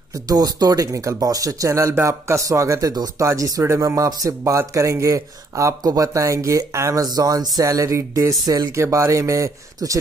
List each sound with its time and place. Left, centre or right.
0.3 s speech: right